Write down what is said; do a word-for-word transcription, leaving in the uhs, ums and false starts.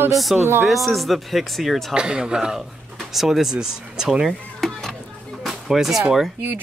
So this is the Pixi you're talking about. So what is this? Toner? What is this yeah, for? You